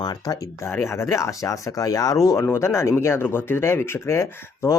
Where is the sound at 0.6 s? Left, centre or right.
Left.